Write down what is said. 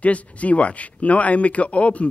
This, see, watch. Now I make an open.